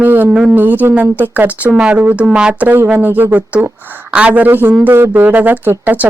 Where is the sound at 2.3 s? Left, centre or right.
Centre.